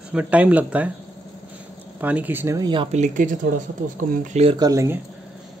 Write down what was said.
इसमें टाइम लगता है पानी खींचने में। यहाँ पे लीकेज है थोड़ा सा, तो उसको हम क्लियर कर लेंगे।